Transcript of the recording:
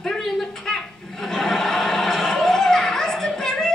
Burying the cat. 4 hours to bury